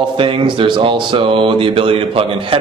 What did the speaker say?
Things. There's also the ability to plug in